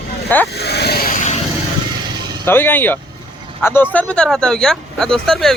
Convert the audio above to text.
હે, રવિ કાંઈ ગયો? આ દોસ્તાર બી તારા હાથે આવી ગયા, આ દોસ્તાર બી આવી.